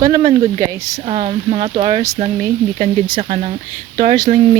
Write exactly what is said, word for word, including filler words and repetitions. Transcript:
Kuan naman gud guys, um, mga two hours lang mi gikan gud sa kanang two hours lang mi.